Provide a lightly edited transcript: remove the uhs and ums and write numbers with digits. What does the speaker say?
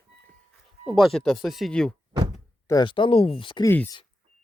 Ну, бачите, в сусідів теж, та ну скрізь.